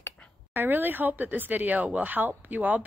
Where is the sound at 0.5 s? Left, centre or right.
Right.